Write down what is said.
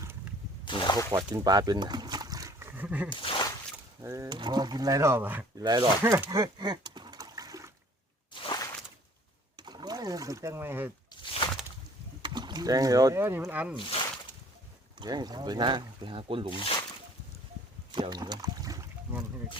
นี่เขาขอดกินปลาเป็นน่ะเออ พอกินหลายรอบอ่ะ กินหลายรอบ โอ้ยไปแจ้งไม่เห็น แจ้งเดี๋ยว เอ้ยนี่มันอัน เดี๋ยวไปนะไปหาก้นหลุมเดี๋ยวนี้ก็ เงินที่